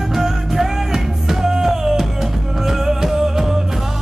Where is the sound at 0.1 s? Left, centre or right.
Centre.